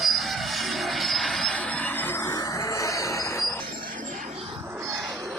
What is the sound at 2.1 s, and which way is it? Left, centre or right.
Music, left.